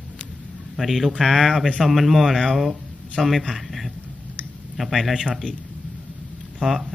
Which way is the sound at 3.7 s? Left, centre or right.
Centre.